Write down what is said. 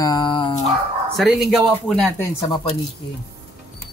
Sariling gawa po natin sa Mapaniqui.